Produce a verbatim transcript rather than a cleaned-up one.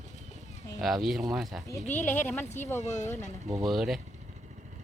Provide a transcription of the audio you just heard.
เออวีลงมาซะ วีเลยเฮ็ดให้มันสีเวอร์ๆนั่นน่ะ บ่เวอเด้.